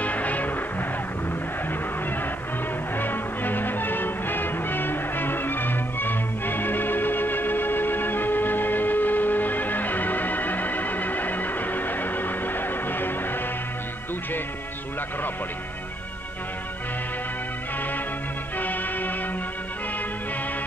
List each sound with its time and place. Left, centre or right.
0.0 s music: left
3.0 s music: left
18.6 s music: left